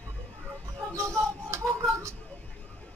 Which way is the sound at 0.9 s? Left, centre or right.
Right.